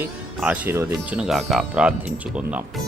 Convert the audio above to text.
ఆశీర్వదించునుగాక. ప్రార్థించుకుందాం.